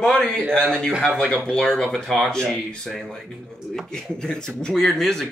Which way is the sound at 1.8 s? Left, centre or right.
Centre.